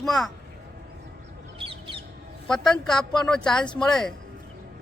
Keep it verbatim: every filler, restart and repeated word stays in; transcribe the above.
માં પતંગ કાપવાનો ચાન્સ મળે.